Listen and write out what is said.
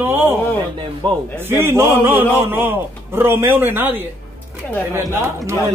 No. El dembow. Sí, no. Romeo no es nadie. ¿Es verdad? No.